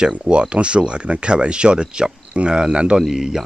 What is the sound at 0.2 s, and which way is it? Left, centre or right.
Speech, right.